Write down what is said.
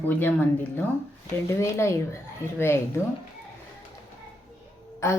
పూజా మందిర్లో 2025.